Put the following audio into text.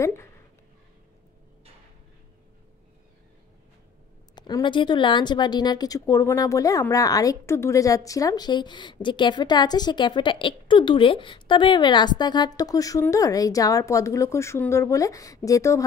আমরা যেহেতু লাঞ্চ বা ডিনার কিছু করব না বলে আমরা আরেকটু দূরে যাচ্ছিলাম। সেই যে ক্যাফেটা আছে সেই ক্যাফেটা একটু দূরে, তবে রাস্তাঘাট তো খুব সুন্দর, এই যাওয়ার পথগুলো খুব সুন্দর বলে যেতেও।